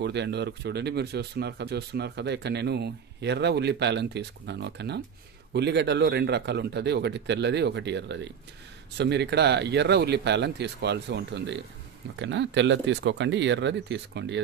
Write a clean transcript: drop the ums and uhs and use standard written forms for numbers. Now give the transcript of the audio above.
పూర్తి ఎండ్ వరకు చూడండి. మీరు చూస్తున్నారు కదా, ఇక్కడ నేను ఎర్ర ఉల్లిపాయలను తీసుకున్నాను, ఓకేనా. ఉల్లిగడ్డలో రెండు రకాలు ఉంటుంది, ఒకటి తెల్లది, ఒకటి ఎర్రది. సో మీరు ఇక్కడ ఎర్ర ఉల్లిపాయలను తీసుకోవాల్సి ఉంటుంది, ఓకేనా. తెల్లది తీసుకోకండి, ఎర్రది తీసుకోండి.